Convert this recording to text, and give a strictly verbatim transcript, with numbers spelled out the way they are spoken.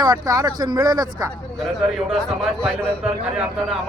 वाटतं, आरक्षण मिळेलच का? खरं तर एवढा समाज पाहिल्यानंतर खऱ्या अर्थानं.